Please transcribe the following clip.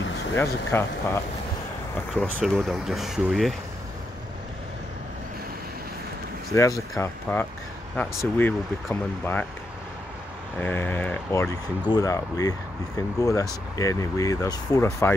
So there's a car park across the road, I'll just show you. So there's the car park. That's the way we'll be coming back. Or you can go that way. You can go this any way. There's 4 or 5.